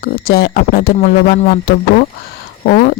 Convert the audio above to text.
আপনাদের মূল্যবান মন্তব্য ও।